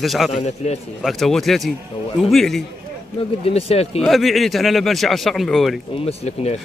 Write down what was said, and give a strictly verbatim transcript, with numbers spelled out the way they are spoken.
اش عاطي؟ أنا ثلاثين. عطاك تا هو ثلاثين. وبيع لي. ما قد مساكين. ما بيع لي، حنا لا بان شي عشاق نبيعوها لي. وما سلكناش.